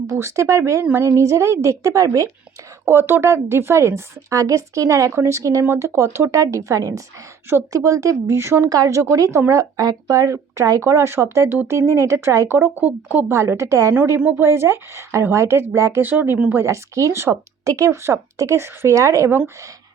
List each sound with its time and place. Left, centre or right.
0.1 s a woman's voice: right
2.8 s a woman's voice: right
5.4 s speech: right
5.6 s a woman's voice: right
12.5 s a woman's voice: right
12.8 s speech: right
13.3 s a woman's voice: right
14.2 s speech: right
14.4 s a woman's voice: right
16.0 s speech: right
16.6 s a woman's voice: right